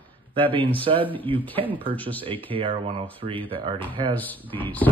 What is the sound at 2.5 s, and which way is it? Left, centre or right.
Speech, centre.